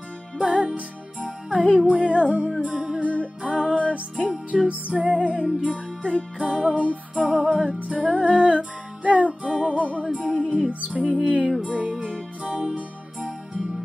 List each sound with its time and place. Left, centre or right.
0.4 s music: right
3.0 s music: right